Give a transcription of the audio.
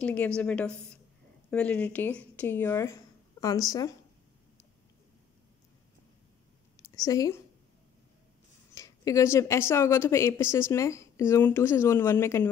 Gives a bit of validity to your answer. सही, because जब ऐसा होगा तो फिर एपिसेस में जोन 2 से जोन 1 में कन्वर्ट।